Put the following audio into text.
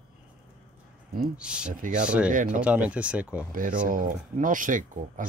El cigarro Sí, lleno, totalmente seco. Pero no seco.